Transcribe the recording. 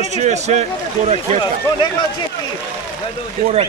Će se ko raketa. Ko.